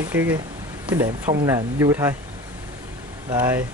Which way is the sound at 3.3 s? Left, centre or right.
Centre.